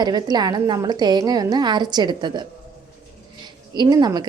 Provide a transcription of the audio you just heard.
പരുവത്തിലാണ് നമ്മൾ തേങ്ങയൊന്ന് അരച്ചെടുത്തത്. ഇനി നമുക്ക്